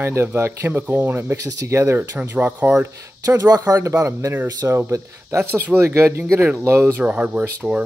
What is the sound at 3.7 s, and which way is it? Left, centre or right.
Speech, right.